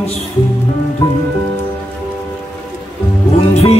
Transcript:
Finden. Und wie